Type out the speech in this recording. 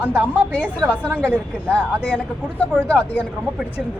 அந்த அம்மா பேசுகிற வசனங்கள் இருக்குல்ல, அதை எனக்கு கொடுத்த பொழுது அது எனக்கு ரொம்ப பிடிச்சிருந்தது.